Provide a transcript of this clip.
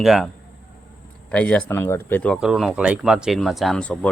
Try చేస్తున్నాం కాబట్టి ప్రతి ఒక్కరు కూడా ఒక లైక్ మాత్రం చేయండి, మా ఛానల్ సపోర్ట్.